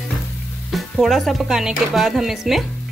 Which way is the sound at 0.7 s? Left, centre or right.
Centre.